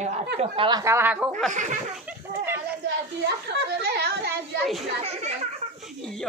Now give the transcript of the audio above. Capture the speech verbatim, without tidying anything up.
Aduh, kalah-kalah aku. Ada hadiah. Boleh ya, ada hadiah. Iya.